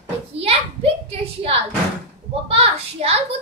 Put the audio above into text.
দেখি এক ভিটে শিয়াল। ও বাবা, শিয়াল।